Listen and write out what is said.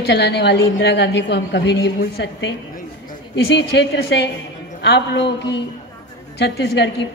चलाने वाली इंदिरा गांधी को हम कभी नहीं भूल सकते। इसी क्षेत्र से आप लोगों की छत्तीसगढ़ की।